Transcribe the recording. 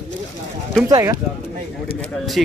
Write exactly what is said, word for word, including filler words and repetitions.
तुमचा आहे का? ठीक.